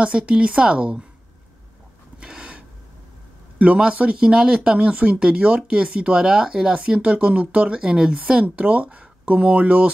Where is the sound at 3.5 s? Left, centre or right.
Right.